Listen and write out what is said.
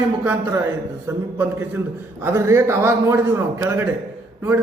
ಮುಖಾಂತರ ಇದು ಸಮೀಪ ಬಂದ ಕೇಸಿಂದ ಅದ್ರ ರೇಟ್ ಅವಾಗ ನೋಡಿದೀವಿ ನಾವು ಕೆಳಗಡೆ ನೋಡಿ.